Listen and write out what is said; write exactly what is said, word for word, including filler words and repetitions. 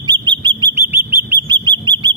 (no speech)